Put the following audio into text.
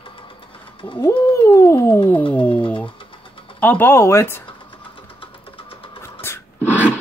Ooh. I'll borrow it.